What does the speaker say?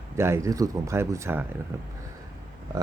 ใหญ่ที่สุดของไพ่ผู้ชายนะครับ